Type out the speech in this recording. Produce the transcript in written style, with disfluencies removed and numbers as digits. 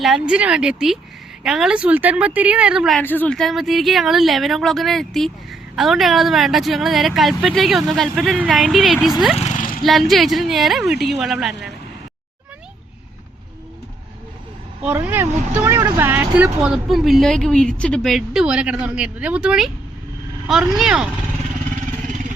ലഞ്ചിന് വേണ്ടി എത്തി. ഞങ്ങൾ സുൽത്താൻ ബത്തേരിന്നായിരുന്നു പ്ലാൻ. പക്ഷേ സുൽത്താൻ ബത്തേരിക്ക് ഞങ്ങൾ 11 o'clock എത്തി. അതുകൊണ്ട് ഞങ്ങളത് വേണ്ട വെച്ചു. ഞങ്ങൾ നേരെ കൽപ്പറ്റയ്ക്ക് വന്നു. കൽപ്പറ്റ 1980s lunch കഴിച്ചിട്ട് നേരെ വീട്ടിലേക്ക് പോകാനുള്ള പ്ലാനിലാണ്. ഉറങ്ങ മുത്തുമണി ഇവിടെ ബാക്കിൽ പുതപ്പും പില്ലോയൊക്കെ വിരിച്ചിട്ട് ബെഡ് പോലെ കിടന്നുറങ്ങായിരുന്നു. മുത്തുമണി ഉറങ്ങിയോ?